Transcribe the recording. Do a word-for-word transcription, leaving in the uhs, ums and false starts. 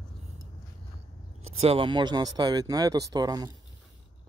В целом можно оставить на эту сторону.